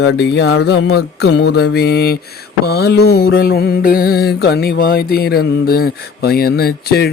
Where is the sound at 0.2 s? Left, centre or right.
Left.